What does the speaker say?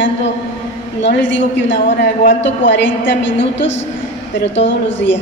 No les digo que una hora, aguanto 40 minutos, pero todos los días.